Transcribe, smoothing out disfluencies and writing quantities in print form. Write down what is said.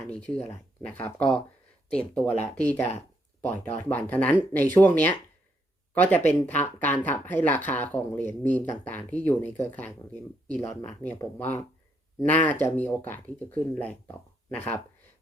นี้ชื่ออะไรนะครับ ก็เตรียมตัวแล้วที่จะปล่อย Doge One ฉะนั้นในช่วงนี้ ก็จะเป็นการทำให้ราคาของเหรียญมีมต่างๆ ที่อยู่ในเครือข่ายของอีลอน มัสก์เนี่ยผมว่า น่าจะมีโอกาสที่จะขึ้นแรงต่อนะครับ